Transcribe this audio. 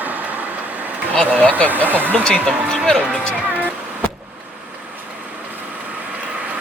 아, 나 약간 울렁증 있다. 뭐 카메라 울렁증.